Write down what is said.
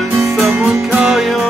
Someone call your